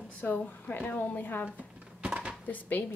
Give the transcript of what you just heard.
So right now I only have this baby.